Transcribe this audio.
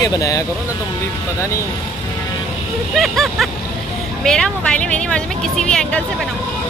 ये बनाया करो ना तुम भी, पता नहीं। मेरा मोबाइल है, मेरी मर्जी, मैं किसी भी एंगल से बनाऊँ।